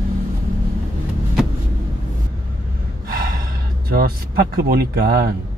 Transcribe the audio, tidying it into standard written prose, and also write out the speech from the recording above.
저 스파크 보니까.